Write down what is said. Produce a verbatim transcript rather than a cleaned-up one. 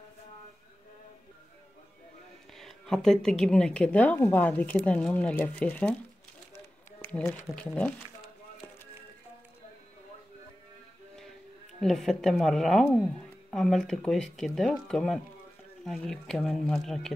حطيت جبنة كده، وبعد كده نقوم نلففها، نلفها كده، لفت مرة وعملت كويس كده، وكمان أجيب كمان مرة كده.